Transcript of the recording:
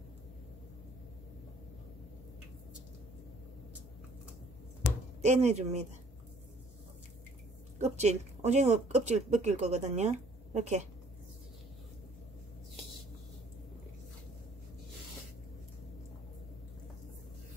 떼내줍니다. 껍질, 오징어 껍질 벗길 거거든요. 이렇게.